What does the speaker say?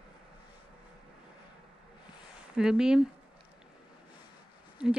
Hello, Bim.